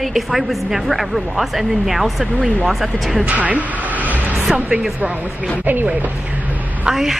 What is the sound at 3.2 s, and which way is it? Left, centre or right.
Speech, right.